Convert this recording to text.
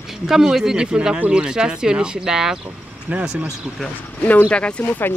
Kama huwezi jifunza kunitrust, hiyo ni shida yako. Naye asema sikutrust. Na unataka simu fanye.